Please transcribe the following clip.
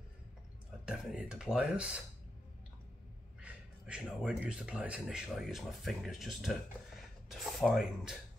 I definitely need the pliers. Actually, no, I won't use the pliers initially. I'll use my fingers just to find.